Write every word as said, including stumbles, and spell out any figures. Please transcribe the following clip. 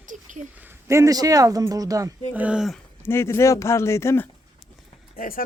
Ki. Ben de şey aldım buradan. Ee, neydi? Leoparlıydı değil mi? E, sen